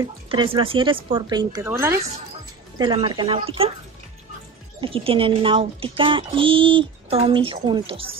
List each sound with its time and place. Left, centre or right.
0.0 s a child's voice: centre
4.7 s a child's voice: centre